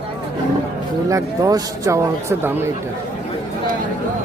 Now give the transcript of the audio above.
2 লাখ 10 চাওয়া হচ্ছে দাম এইটা।